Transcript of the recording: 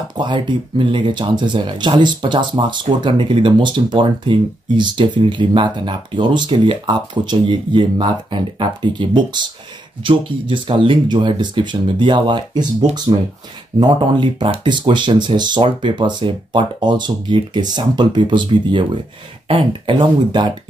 आपको आईआईटी मिलने के चांसेस है। 40-50 मार्क्स स्कोर करने के लिए the most important thing is definitely math and apti, और उसके लिए आपको चाहिए ये मैथ एंड एप्टी की बुक्स, जो कि जिसका लिंक जो है डिस्क्रिप्शन में दिया हुआ है। इस बुक्स में not only practice questions है, सॉल्व पेपर्स है, but also gate के सैंपल पेपर्स भी दिए हुए। And along with that